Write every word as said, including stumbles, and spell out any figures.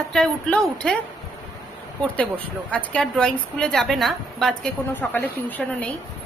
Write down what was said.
সাতটায় উঠলো, উঠে পড়তে বসলো। আজকে আর ড্রয়িং স্কুলে যাবে না, বা আজকে কোনো সকালে টিউশনও নেই।